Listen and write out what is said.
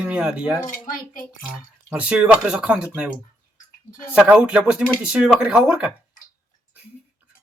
मी आधी या. हो, माहित आहे. हा. मला शिळी भाकरी सुद्धा खाऊन देत नाही हो. सकाळ उठल्यापासून म्हणते शिळी भाकरी खाऊ बरं का.